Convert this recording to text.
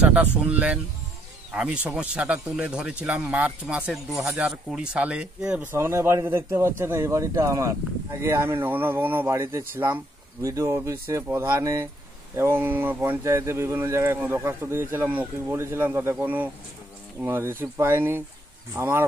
সমস্যাটা শুনলেন, আমি সমস্যাটা তুলে ধরেছিলাম মার্চ মাসের 2020 সালে। সামনে বাড়িটা দেখতে পাচ্ছেন, এই বাড়িটা আমার। আগে আমি নগ্ন বাড়িতে ছিলাম। বিডিও অফিসে, প্রধানে এবং পঞ্চায়েতে বিভিন্ন জায়গায় দরখাস্ত দিয়েছিলাম, মৌখিক বলেছিলাম, তাতে কোনো রিসিভ পাইনি। আমার।